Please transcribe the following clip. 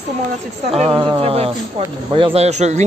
У нас від 100 гривень за 3 компот. Бо я знаю, що він.